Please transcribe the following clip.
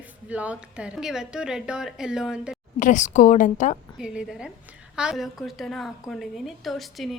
Vlog ಥರ. ಇವತ್ತು red R ಎಲ್ಲೋ ಅಂತ ಡ್ರೆಸ್ ಕೋಡ್ ಅಂತ ಹೇಳಿದ್ದಾರೆ. ಆ ಕುರ್ತನ ಹಾಕ್ಕೊಂಡಿದ್ದೀನಿ, ತೋರಿಸ್ತೀನಿ.